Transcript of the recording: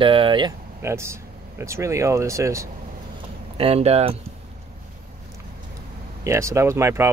Yeah, that's really all this is. And yeah, so that was my problem.